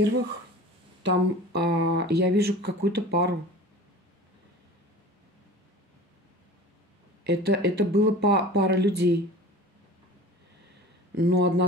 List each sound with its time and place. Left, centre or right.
1.0 s speech: right
7.2 s speech: right
11.1 s speech: right